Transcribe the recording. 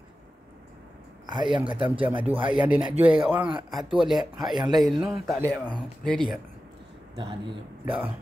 Hak yang kata macam madu, hak yang dia nak jual kat orang, hak tu lab, hak yang lain tu tak lab. Boleh dia? Dah ni. Dah.